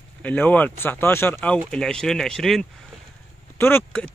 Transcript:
اللي هو ال 19 أو ال 20 20. طرق.